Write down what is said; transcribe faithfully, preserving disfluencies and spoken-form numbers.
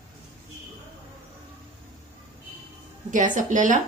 Gas आपल्याला.